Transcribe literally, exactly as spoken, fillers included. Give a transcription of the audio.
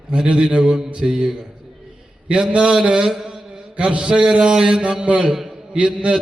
അനുദിനവും ചെയ്യുക. എന്നാൽ കർഷകരായ നമ്മൾ ഇന്ന്.